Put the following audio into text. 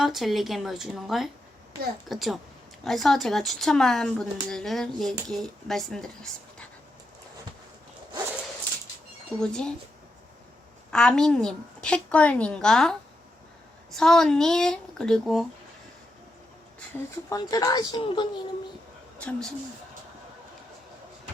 젤리괴물 주는 걸. 네. 그쵸? 그래서 제가 추첨한 분들을 말씀드리겠습니다. 누구지? 아미님, 캣걸님과 서언님, 그리고 두 번째로 하신 분 이름이 잠시만.